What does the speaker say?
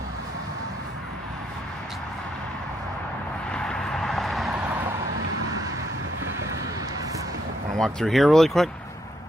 Want to walk through here really quick?